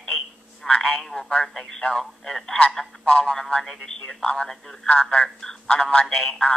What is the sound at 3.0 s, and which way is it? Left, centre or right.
Speech, left.